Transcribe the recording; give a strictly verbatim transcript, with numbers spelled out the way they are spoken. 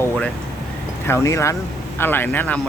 เลย แถวนี้ร้านอะไรแนะนำ